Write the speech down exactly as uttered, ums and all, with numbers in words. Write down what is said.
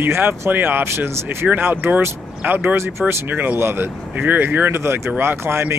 You have plenty of options. If you're an outdoors outdoorsy person, you're gonna love it. If you're if you're into the, like the rock climbing.